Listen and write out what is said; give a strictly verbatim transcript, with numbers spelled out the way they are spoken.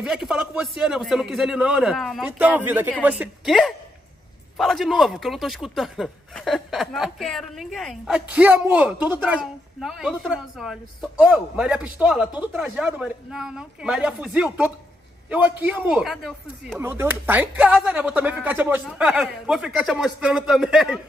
Vim aqui falar com você, né? Você não quis ele não, né? Não, não. Então, vida, o que que você... Quê? Fala de novo, que eu não tô escutando. Não quero ninguém. Aqui, amor, todo trajado. Não, não enche todo tra... meus olhos. Ô, Maria Pistola, todo trajado, Maria. Não, não quero. Maria Fuzil, todo... Eu aqui, amor. Cadê o fuzil? Oh, meu Deus, tá em casa, né? Vou também ah, ficar te mostrando. Vou ficar te mostrando também.